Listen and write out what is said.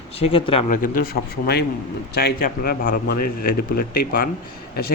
সেক্ষেত্রে আমরা কিন্তু সবসময় চাই যে আপনারা ভালো মানের রেডিপুলেটটাই পান।